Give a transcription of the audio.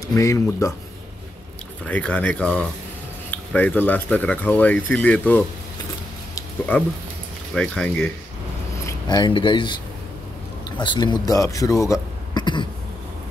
Main मुद्दा fry खाने का, फ्राई तो लास्ट तक रखा हुआ है इसीलिए तो अब फ्राई खाएंगे। एंड गाइज असली मुद्दा अब शुरू होगा।